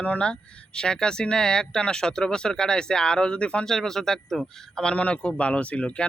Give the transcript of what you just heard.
কেননা শেখ হাসিনা একটানা 17 বছর কাটাইছে, আরও যদি 50 বছর থাকতো আমার মনে হয় খুব ভালো ছিল। কেন?